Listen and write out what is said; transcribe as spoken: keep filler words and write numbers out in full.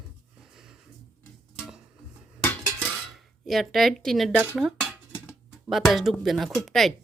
Air tight টিনের ঢাকনা, বাতাস ঢুকবে না, খুব টাইট।